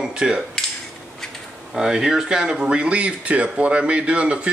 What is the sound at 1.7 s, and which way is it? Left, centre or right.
Speech, centre.